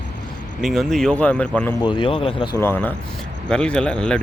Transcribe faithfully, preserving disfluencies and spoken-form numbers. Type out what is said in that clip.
நீங்கள் வந்து யோகா இது மாதிரி பண்ணும்போது யோகா கிளாஸ் என்ன சொல்லுவாங்கன்னா, விரல்களை நல்லா.